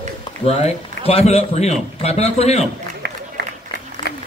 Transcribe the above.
Right? Clap it up for him. Clap it up for him.